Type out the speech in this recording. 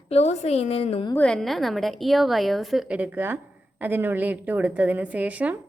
Close ചെയ്യുന്നതിന് മുമ്പ് തന്നെ നമ്മുടെ ഇയർ വയേഴ്സ് എടുക്കുക. അതിനുള്ളിൽ ഇട്ട് കൊടുത്തതിന് ശേഷം.